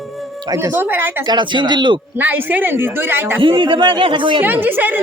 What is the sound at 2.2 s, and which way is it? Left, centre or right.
Speech, right.